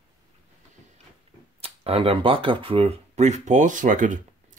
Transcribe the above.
And I'm back after a brief pause so I could